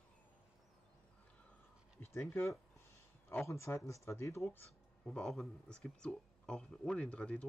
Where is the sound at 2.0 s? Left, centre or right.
Left.